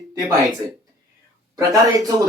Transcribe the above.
ते पाहायचंय. प्रकार एकचं.